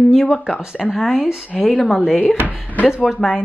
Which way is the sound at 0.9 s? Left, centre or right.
Centre.